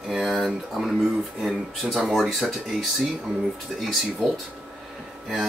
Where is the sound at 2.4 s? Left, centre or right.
Centre.